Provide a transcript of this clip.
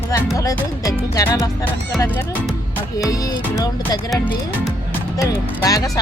అనుకోలేదు, ఇంత ఎక్కువ జనాలు వస్తారు అనుకోలేదు. కానీ మాకు ఏఈ గ్రౌండ్ దగ్గరండి, బాగా.